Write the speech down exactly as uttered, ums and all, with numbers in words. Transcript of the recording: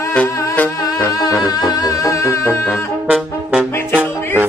Me echaron.